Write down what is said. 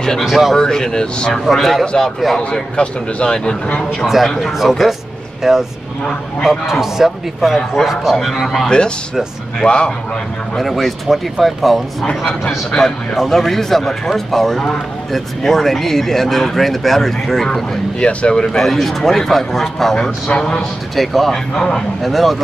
Conversion is not as optimal as a custom designed engine. Exactly. So this has up to 75 horsepower. This? This. Wow. And it weighs 25 pounds, but I'll never use that much horsepower. It's more than I need, and it'll drain the batteries very quickly. Yes, I would imagine. I'll use 25 horsepower to take off, and then I'll go